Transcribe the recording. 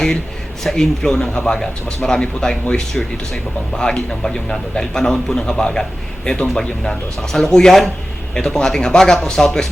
Sa inflow ng habagat. So mas marami po tayong moisture dito sa iba pang bahagi ng Bagyong Nando dahil panahon po ng habagat itong Bagyong Nando. Sa kasalukuyan, ito pong ating habagat o southwest.